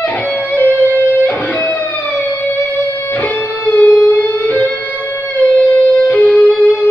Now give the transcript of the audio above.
(no speech)